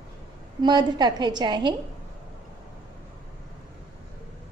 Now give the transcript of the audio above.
मध टाकायचे आहे.